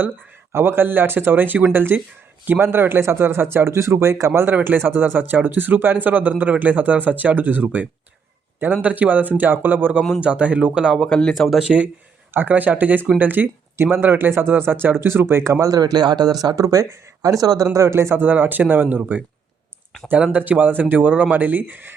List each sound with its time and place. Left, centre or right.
0.5 s speech: right
4.3 s speech: right
10.2 s speech: right
10.9 s speech: centre
11.3 s speech: centre
12.3 s speech: right
15.6 s speech: right
17.8 s speech: right
18.2 s speech: right
20.1 s speech: centre
20.4 s speech: right